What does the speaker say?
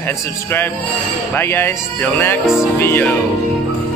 And subscribe. Bye guys, till next video.